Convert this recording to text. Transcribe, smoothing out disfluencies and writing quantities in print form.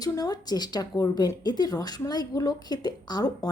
নেওয়ার চেষ্টা করবেন, এতে রসমালাইগুলো খেতে আরও।